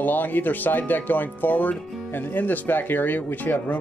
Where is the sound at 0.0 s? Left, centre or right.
Left.